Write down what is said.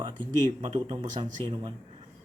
At hindi matutumbasan sino man.